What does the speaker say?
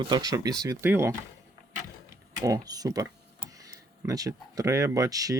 Так, щоб і світило. О, супер. Значить, треба чи.